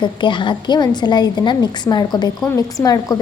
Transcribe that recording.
ಹಾಕಿ ಒಂದ್ಸಲ ಇದನ್ನು ಮಿಕ್ಸ್ ಮಾಡ್ಕೋಬೇಕು. ಮಿಕ್ಸ್.